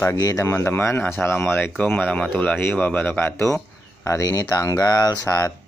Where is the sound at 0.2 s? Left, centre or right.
Left.